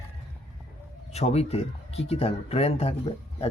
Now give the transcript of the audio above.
ছবিতে কি কি থাকবে? ট্রেন থাকবে।